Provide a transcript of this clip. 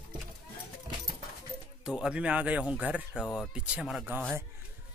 तो अभी मैं आ गया हूँ घर और पीछे हमारा गांव है।